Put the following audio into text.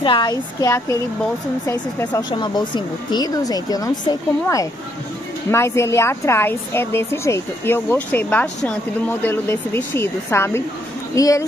Atrás, que é aquele bolso, não sei se o pessoal chama bolso embutido, gente, eu não sei como é. Mas ele atrás é desse jeito. E eu gostei bastante do modelo desse vestido, sabe? E ele